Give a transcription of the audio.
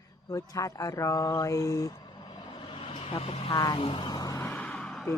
รสชาติอร่อย รับประทาน เป็น